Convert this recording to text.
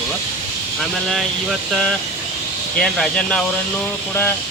ಆಮೇಲೆ ಇವತ್ತು ಕೆ.ಎನ್. ರಾಜಣ್ಣ ಅವರನ್ನು ಕೂಡ.